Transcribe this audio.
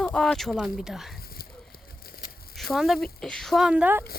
Ağaç olan bir dağ. Şu anda.